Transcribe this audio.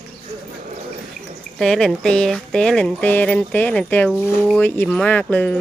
เตเหลนเตเตเหลนเตเลนเตเลนเตอุ้ยอิ่มมากเล